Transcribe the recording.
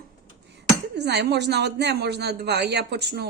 Не знаю, можна одне, можна два. Я почну.